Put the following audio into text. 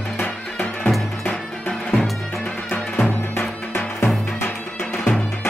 (no speech)